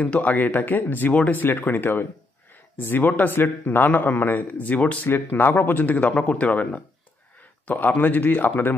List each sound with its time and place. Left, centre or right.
0.0 s a man's voice: left